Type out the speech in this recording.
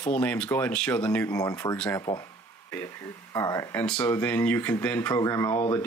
Full names, go ahead and show the Newton one, for example. All right, and so then you can then program all the